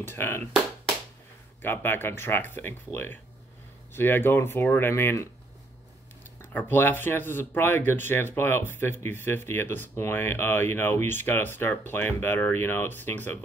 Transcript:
10. Got back on track, thankfully. So yeah, going forward, I mean, our playoff chances are probably a good chance, probably about 50-50 at this point. You know, we just got to start playing better. You know, it stinks that